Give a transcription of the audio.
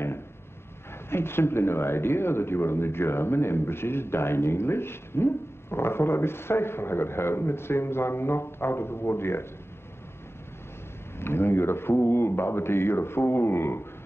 I had simply no idea that you were on the German embassy's dining list. Hmm? Well, I thought I'd be safe when I got home. It seems I'm not out of the wood yet. You're a fool, Bobberty, you're a fool.